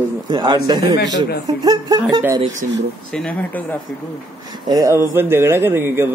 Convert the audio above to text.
Art direction. Art direction bro. Cinematography dude. अरे अब अपन झगड़ा करेंगे क्या?